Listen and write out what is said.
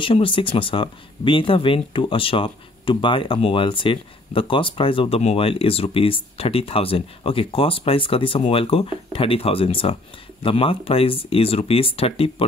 Question number 6 मा छ, Binita went to a shop to buy a mobile set. The cost price of the mobile is rupees 30,000. Okay, cost price कति छ मोबाइलको? 30,000 छ। The mark price is rupees 30.